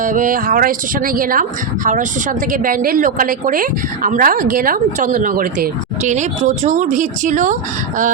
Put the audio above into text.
হাওড়া স্টেশনে গেলাম। হাওড়া স্টেশন থেকে ব্যান্ডেল লোকালে করে আমরা গেলাম চন্দননগরেতে। ট্রেনে প্রচুর ভিড় ছিল।